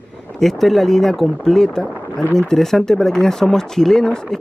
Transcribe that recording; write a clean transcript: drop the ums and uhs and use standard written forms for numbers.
Esta es la línea completa. Algo interesante para quienes somos chilenos es